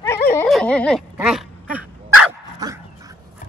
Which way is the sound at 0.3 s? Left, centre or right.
Centre.